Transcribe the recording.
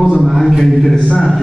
Ma anche a interessarti.